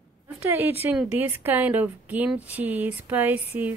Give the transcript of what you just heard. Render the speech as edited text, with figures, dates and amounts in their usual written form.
After eating this kind of kimchi spicy